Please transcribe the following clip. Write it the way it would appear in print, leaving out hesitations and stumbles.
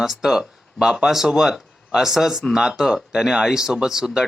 नसतं. बापासोबत असंच नातं त्याने आईसोबत सुद्धा.